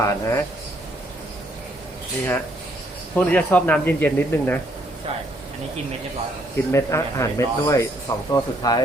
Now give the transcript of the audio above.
นะ นี่ฮะ พวกนี้จะชอบน้ำเย็นๆนิดนึงนะ ใช่ อันนี้กินเม็ดเรียบร้อย กินเม็ดอาหารเม็ดด้วยสองตัวสุดท้าย